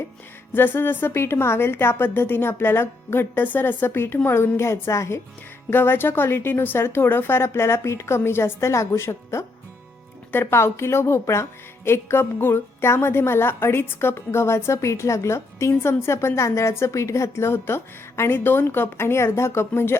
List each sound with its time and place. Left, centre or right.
0.5 s a woman's voice: left